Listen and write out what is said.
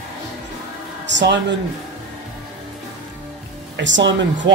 A Simon.